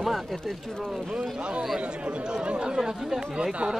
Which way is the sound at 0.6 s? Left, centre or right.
Centre.